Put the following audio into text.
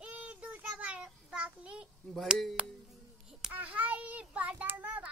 दुईटा बाक्नी। भाइ। आहाई बाटोमा।